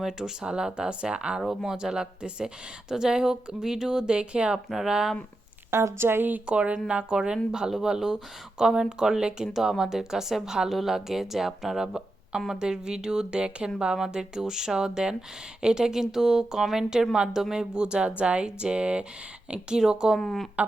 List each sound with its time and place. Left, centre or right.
0.0 s speech: centre
1.4 s speech: centre
1.7 s speech: centre
4.5 s speech: centre
5.7 s a woman's voice: right
6.4 s speech: right; by 11.9 s centre
12.5 s speech: centre
17.8 s speech: right
19.7 s speech: centre
20.1 s speech: centre